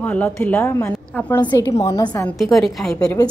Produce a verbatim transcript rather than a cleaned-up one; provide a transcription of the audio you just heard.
ଭଲ ଥିଲା, ମାନେ ଆପଣ ସେଇଠି ମନ ଶାନ୍ତି କରି ଖାଇପାରିବେ।